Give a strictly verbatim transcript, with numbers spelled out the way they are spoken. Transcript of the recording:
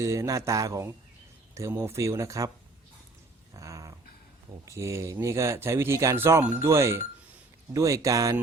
หน้าตาของ thermofuse นะครับ อ่าโอเค นี่ก็ใช้วิธีการซ่อมด้วย ด้วยการ